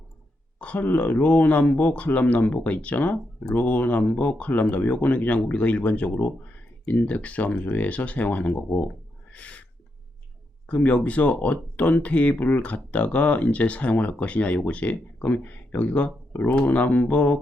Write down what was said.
Row number, column number가 있잖아. Row number, column number. 요거는 그냥 우리가 일반적으로 인덱스 함수에서 사용하는 거고. 그럼 여기서 어떤 테이블을 갖다가 이제 사용을 할 것이냐 요거지. 그럼 여기가 row number.